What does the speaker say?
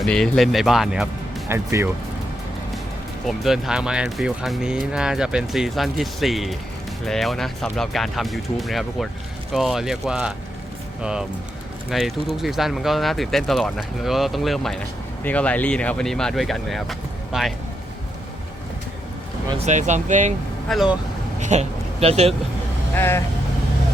วันนี้เล่นในบ้านนะครับแอนฟิลด์ ผมเดินทางมาแอนฟิลด์ครั้งนี้น่าจะเป็นซีซั่นที่ 4 แล้วนะสำหรับการทำ YouTube นะครับทุกคนก็เรียกว่า ในทุกๆซีซั่นมันก็น่าตื่นเต้นตลอดนะ แล้วก็ต้องเริ่มใหม่นะ นี่ก็ไลลี่นะครับ วันนี้มาด้วยกันนะครับ ไป Want to say something? Hello. That's it.